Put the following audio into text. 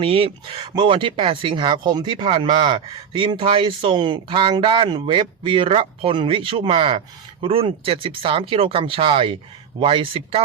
นี้ เมื่อวันที่ 8 สิงหาคมที่ผ่านมา ทีมไทยส่งทางด้านเวฟวีระพลวิชุมา รุ่น 73 กิโลกรัมชาย วัย 19